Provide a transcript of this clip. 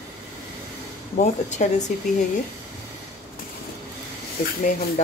बहुत अच्छा रेसिपी है ये। इसमें हम